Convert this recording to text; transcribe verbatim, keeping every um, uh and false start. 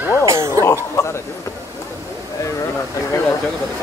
Whoa! Is that a joke? Hey, bro. You know, you heard that joke about the